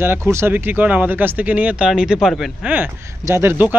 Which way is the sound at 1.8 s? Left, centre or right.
Centre.